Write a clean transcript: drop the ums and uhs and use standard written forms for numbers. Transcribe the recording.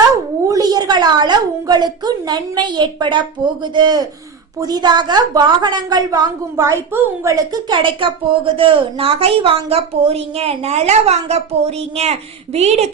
ஊழியர்களால உங்களுக்கு நன்மை ஏற்பட போகுது. புதிதாக வாகனங்கள் வாங்கும் வாய்ப்பு உங்களுக்கு கிடைக்க போகுது. நகை வாங்க போறீங்க, நில வாங்க போறீங்க, வீடு.